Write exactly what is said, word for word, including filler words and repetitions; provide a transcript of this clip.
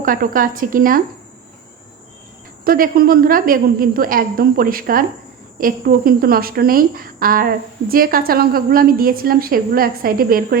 পোকা টোকা আছে কি না। তো দেখুন বন্ধুরা, বেগুন কিন্তু একদম পরিষ্কার, একটুও কিন্তু নষ্ট নেই। আর যে কাঁচা লঙ্কাগুলো আমি দিয়েছিলাম সেগুলো এক সাইডে বের করে।